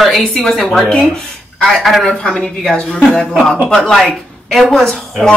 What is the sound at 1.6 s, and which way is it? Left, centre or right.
Speech, centre.